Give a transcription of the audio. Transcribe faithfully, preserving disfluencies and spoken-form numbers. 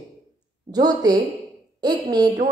જો તે એક મિનિટનું.